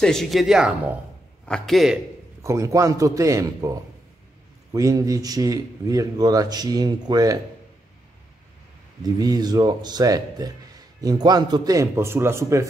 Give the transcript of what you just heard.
Se ci chiediamo in quanto tempo 15,5 diviso 7, in quanto tempo sulla superficie.